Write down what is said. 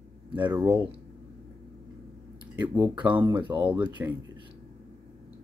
Let it roll. It will come with all the changes.